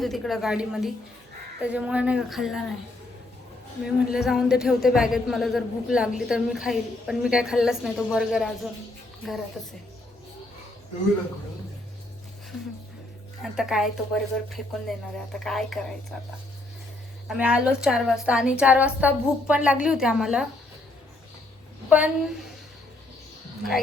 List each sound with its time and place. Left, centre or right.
0.0 s speech: centre
3.8 s speech: centre
13.4 s speech: centre
17.2 s speech: centre
21.8 s a woman's voice: centre